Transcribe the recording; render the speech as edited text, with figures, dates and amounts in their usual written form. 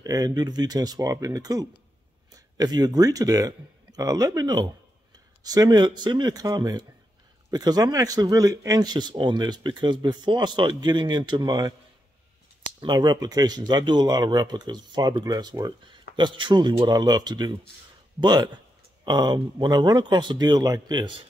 And do the V10 swap in the coupe. If you agree to that, let me know. Send me a comment, because I'm actually really anxious on this, because before I start getting into my replications, I do a lot of replicas, fiberglass work. That's truly what I love to do. But when I run across a deal like this,